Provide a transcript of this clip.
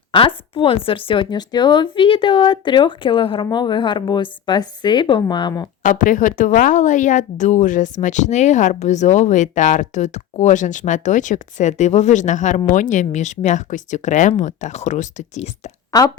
А спонсор сьогоднішнього відео – 3-кілограмовий гарбуз. Спасибо, мамо! А приготувала я дуже смачний гарбузовий тарт. Тут кожен шматочок – це дивовижна гармонія між м'якостю крему та хрусту тіста. А